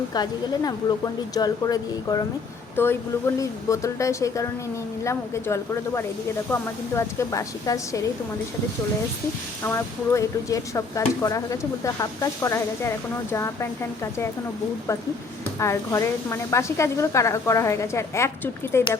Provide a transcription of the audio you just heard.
কাজে গেলে না গ্লুকন-ডির জল করে দিই এই গরমে, তো ওই গ্লুকন-ডির বোতলটাই সেই কারণে নিয়ে নিলাম, ওকে জল করে দেবো। আর এদিকে দেখো আমার কিন্তু আজকে বাসি কাজ সেরেই তোমাদের সাথে চলে এসেছি। আমার পুরো A to Z সব কাজ করা হয়ে গেছে, বলতে হাফ কাজ করা হয়ে গেছে। আর এখনও জামা প্যান্ট ট্যান্ট কাচা এখনও বহুত বাকি। আর ঘরের মানে বাসি কাজগুলো করা হয়ে গেছে। আর এক চুটকিতেই দেখো।